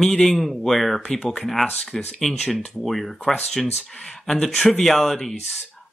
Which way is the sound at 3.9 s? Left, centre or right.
Centre.